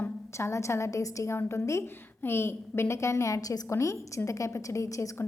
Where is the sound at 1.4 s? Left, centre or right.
Left.